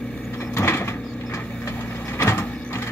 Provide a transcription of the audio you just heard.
(no speech)